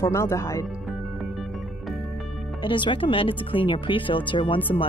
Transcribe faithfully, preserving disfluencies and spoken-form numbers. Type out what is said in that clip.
formaldehyde. It is recommended to clean your pre-filter once a month.